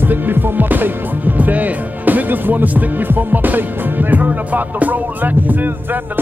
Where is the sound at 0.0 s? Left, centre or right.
Right.